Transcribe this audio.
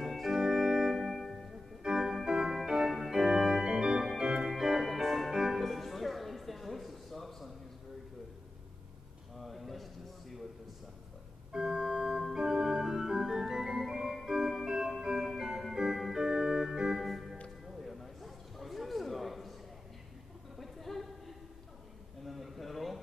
The choice of stops on here is very good. And let's just see what this sounds like. It's really a nice choice of stops. What's that? And then the pedal.